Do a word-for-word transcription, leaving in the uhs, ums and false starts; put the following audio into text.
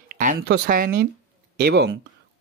Anthocyanin এবং।